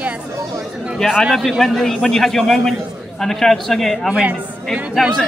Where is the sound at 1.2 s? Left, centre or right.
Centre.